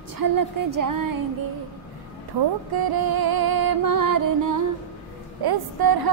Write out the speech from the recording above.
छलक जाएंगे, ठोकरे मारना इस तरह।